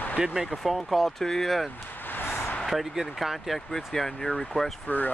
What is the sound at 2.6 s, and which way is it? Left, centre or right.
Speech, centre.